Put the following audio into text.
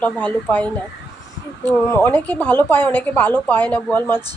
ভালো পাই না। অনেকে ভালো পায়, অনেকে ভালো পায় না বোয়াল মাছ।